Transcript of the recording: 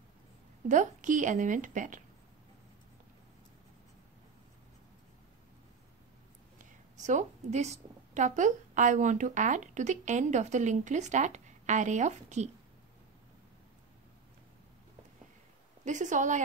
the key element pair. So this tuple I want to add to the end of the linked list at array of key. This is all I